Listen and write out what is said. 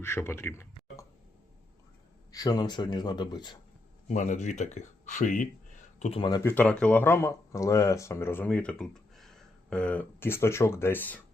Що потрібно. Що нам сьогодні знадобиться? У мене дві таких шиї. Тут у мене 1,5 кілограма, але, самі розумієте, тут кісточок десь.